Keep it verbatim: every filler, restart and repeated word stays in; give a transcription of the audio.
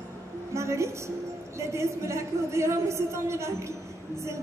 Ma relique? La déesse me l'a accordée, oh, mais c'est un miracle. Zelda.